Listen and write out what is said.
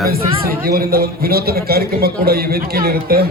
ಸಿರ್ಸಿ ಇವರಿಂದ ಒಂದು ವಿನೂತನ ಕಾರ್ಯಕ್ರಮ ಕೂಡ ಈ ವೇದಿಕೆಯಲ್ಲಿ ಇರುತ್ತೆ.